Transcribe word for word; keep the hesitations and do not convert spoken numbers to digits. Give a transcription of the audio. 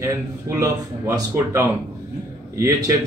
And full of Vasco town. Hey.